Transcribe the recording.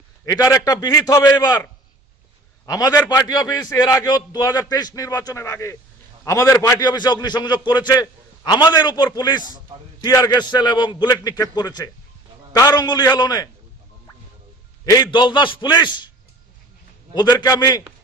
এটার একটা বিহিত হবে। এবার আমাদের পার্টি অফিস এর আগেও 2023 নির্বাচনের আগে আমাদের পার্টি অফিসে অগ্নিসংযোগ করেছে, আমাদের উপর police tear gas shell এবং বুলেট নিক্ষেপ করেছে। কার অঙ্গুলি হেলনে? এই দলদাস পুলিশ, ওদেরকে আমি।